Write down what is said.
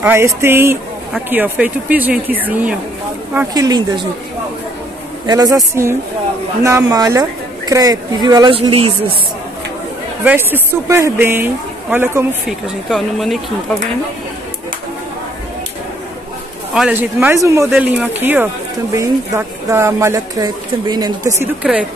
Ah, esse tem aqui, ó, feito pigentezinho. Ah, que linda, gente. Elas assim, na malha crepe, viu? Elas lisas. Veste super bem. Olha como fica, gente, ó, no manequim, tá vendo? Olha, gente, mais um modelinho aqui, ó, também da malha crepe também, né? Do tecido crepe.